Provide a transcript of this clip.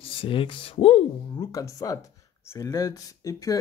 6. Whoa, look at that. The LEDs appear.